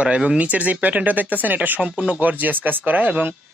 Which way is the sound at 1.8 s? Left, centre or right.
Right.